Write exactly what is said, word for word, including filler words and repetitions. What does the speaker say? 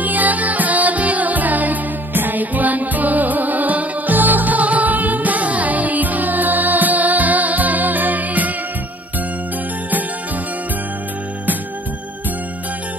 庙来，台湾宝岛风来开。